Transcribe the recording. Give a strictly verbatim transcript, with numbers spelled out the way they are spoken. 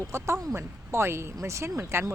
ก็ต้องเหมือนปล่อยเหมือนเช่นเหมือนกัน